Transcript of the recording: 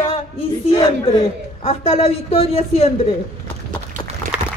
Y siempre. Hasta la victoria siempre.